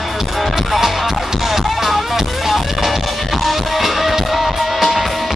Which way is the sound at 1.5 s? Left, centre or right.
Centre.